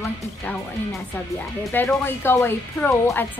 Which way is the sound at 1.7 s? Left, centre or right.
Centre.